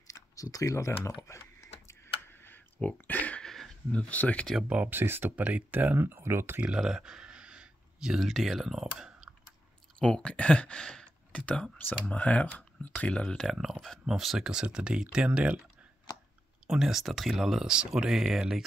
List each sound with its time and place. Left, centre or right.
0.1 s speech: left
1.2 s computer keyboard: left
2.8 s a sound: left
3.4 s a sound: centre
3.9 s speech: left
4.6 s speech: right
6.6 s a sound: centre
8.2 s speech: centre
9.9 s speech: centre
13.5 s speech: centre
16.6 s speech: centre